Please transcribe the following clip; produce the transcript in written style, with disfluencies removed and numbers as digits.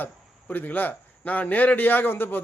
புரியுதுங்களா? நான் நேரடியாக வந்து.